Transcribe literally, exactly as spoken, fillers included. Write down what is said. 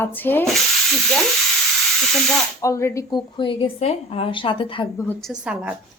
আছে চিকেন, চিকেনটা already cook হয়ে গেছে, আর সাথে থাকবে হচ্ছে সালাদ।